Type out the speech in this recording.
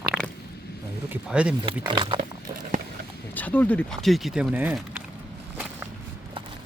이렇게 봐야 됩니다. 밑에 차돌들이 박혀 있기 때문에.